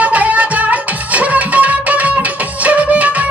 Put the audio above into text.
হয়ে যায়। সুরত।